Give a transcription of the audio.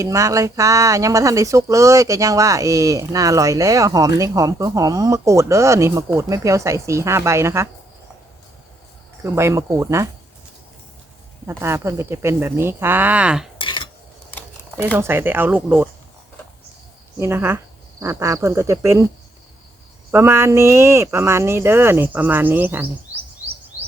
กินมากเลยค่ะ ยังมาทันได้สุกเลยก็ยังว่าเอน่าอร่อยแล้วหอมนี่หอมคือหอมมะกรูดเด้อนี่มะกรูดไม่เพียวใส่4-5ใบนะคะ คือใบมะกรูดนะ หน้าตาเพิ่นก็จะเป็นแบบนี้ค่ะ เอ๊ะสงสัยแต่เอาลูกโดด นี่นะคะ หน้าตาเพิ่นก็จะเป็น ประมาณนี้ประมาณนี้เด้อนี่ประมาณนี้ค่ะนี่